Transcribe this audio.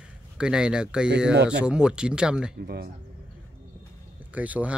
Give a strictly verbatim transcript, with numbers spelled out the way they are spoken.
Cây này là cây, cây số một, số một chín trăm này. Vâng. Cây số hai.